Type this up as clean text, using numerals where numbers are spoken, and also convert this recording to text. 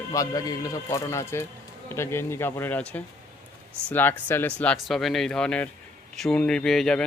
বাদ বাকি এগুলো সব কটন আছে। এটা গেঞ্জি কাপড়ের আছে। স্লাক্স চাইলে স্লাক্স পাবেন, এই ধরনের চুনরি পেয়ে যাবেন।